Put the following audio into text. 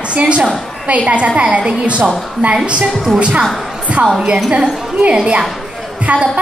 先生为大家带来的一首男声独唱《草原的月亮》，他的。